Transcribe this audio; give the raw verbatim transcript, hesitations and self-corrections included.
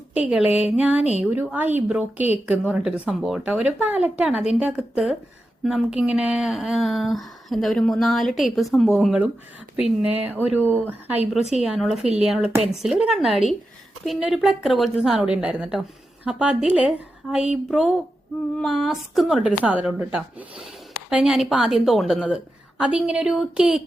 കുട്ടികളെ, ഞാനേ ഒരു ഐബ്രോ കേക്ക് എന്ന് പറഞ്ഞിട്ടൊരു സംഭവം കേട്ടോ, ഒരു പാലറ്റാണ്. അതിന്റെ അകത്ത് നമുക്കിങ്ങനെ ആ, എന്താ ഒരു മൂ- നാല് ടൈപ്പ് സംഭവങ്ങളും പിന്നെ ഒരു ഐബ്രോ ചെയ്യാനുള്ള ഫില്ല് ചെയ്യാനുള്ള പെൻസിൽ, ഒരു കണ്ണാടി, പിന്നെ ഒരു പ്ലക്കർ പോലത്തെ സാധനം കൂടി ഉണ്ടായിരുന്നു കേട്ടോ. അപ്പം അതിൽ ഐബ്രോ മാസ്ക് എന്ന് പറഞ്ഞിട്ടൊരു സാധനം ഉണ്ട് കേട്ടോ. അപ്പം ഞാനിപ്പോൾ ആദ്യം തോണ്ടുന്നത് അതിങ്ങനെ ഒരു കേക്ക്.